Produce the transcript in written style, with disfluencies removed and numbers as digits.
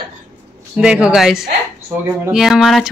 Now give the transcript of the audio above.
देखो गाइस, सो गया मैडम। ये हमारा।